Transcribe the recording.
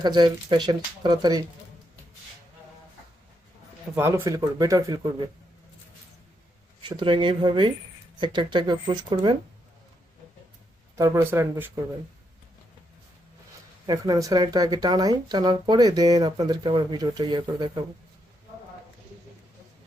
যায় পেশেন্ট তাড়াতাড়ি ভালো ফিল করবে, বেটার ফিল করবে। সুতরাং এইভাবেই একটা একটা করে পুশ করবেন, তারপরে স্যালাইন পুশ করবেন। এখন আমি স্যালাইনটা আগে টানাই, টানার পরে দেন আপনাদেরকে আবার ভিডিওটা ইয়ে করে দেখাবো।